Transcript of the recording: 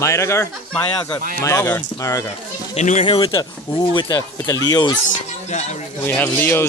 Maiagarh? Maiagarh. Maiagarh. Maiagarh. And we're here with the Leos. Yeah, we have Leos.